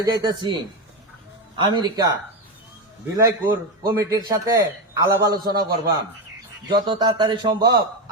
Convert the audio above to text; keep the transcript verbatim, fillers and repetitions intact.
যাইতেছি আমেরিকা, বিলাইকুর কমিটির সাথে আলাপ আলোচনা করবাম যত তাড়াতাড়ি সম্ভব।